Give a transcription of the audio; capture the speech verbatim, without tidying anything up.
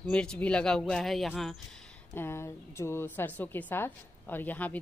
मिर्च भी लगा हुआ है यहाँ जो सरसों के साथ, और यहाँ भी।